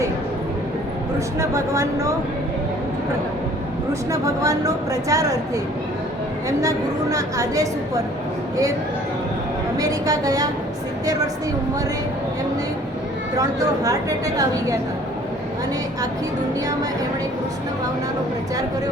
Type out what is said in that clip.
કૃષ્ણ ભગવાનનો પ્રચાર અર્થે એમના ગુરુના આદેશ ઉપર એ અમેરિકા ગયા. 70 વર્ષની ઉંમરે એમને ત્રણ તો હાર્ટ એટેક આવી ગયા હતા અને આખી દુનિયામાં એમણે કૃષ્ણ ભાવનાનો પ્રચાર કર્યો.